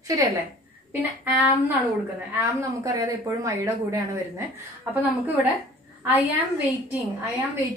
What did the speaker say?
ശരിയല്ലേ? പിന്നെ ആം എന്നാണ് കൊടുക്കുന്നത്. ആം നമുക്കറിയാതെ എപ്പോഴും ഐയുടെ കൂടെയാണ് വരുന്നത്. അപ്പൊ നമുക്കിവിടെ I am waiting, I am waiting.